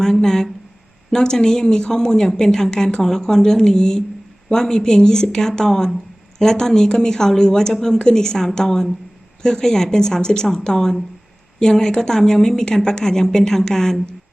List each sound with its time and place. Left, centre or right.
0.0 s a woman's voice: centre